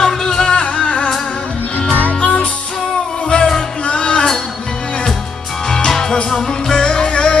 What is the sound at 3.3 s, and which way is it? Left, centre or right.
Music, left.